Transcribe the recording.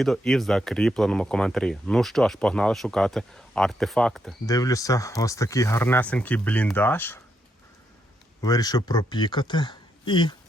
І в закріпленому коментарі. Ну що ж, погнали шукати артефакти. Дивлюся, ось такий гарнесенький бліндаж. Вирішив пропікати і.